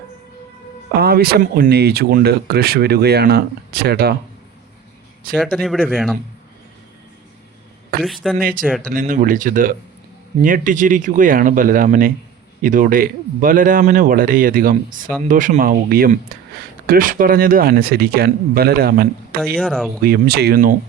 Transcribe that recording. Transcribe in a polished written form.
ആവശ്യം ഉന്നയിച്ചുകൊണ്ട് കൃഷ് വരികയാണ്. ചേട്ടാ, ചേട്ടനിവിടെ വേണം. കൃഷ് തന്നെ ചേട്ടനെന്ന് വിളിച്ചത് ഞെട്ടിച്ചിരിക്കുകയാണ് ബലരാമനെ. ഇതോടെ ബലരാമന് വളരെയധികം സന്തോഷമാവുകയും കൃഷ് പറഞ്ഞത് അനുസരിക്കാൻ ബലരാമൻ തയ്യാറാവുകയും ചെയ്യുന്നു.